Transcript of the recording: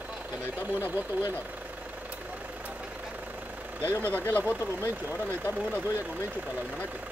Que necesitamos una foto buena. Ya yo me saqué la foto con Mencho, ahora necesitamos una suya con Mencho para el almanaque.